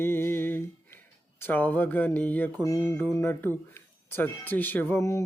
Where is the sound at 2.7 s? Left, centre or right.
Left.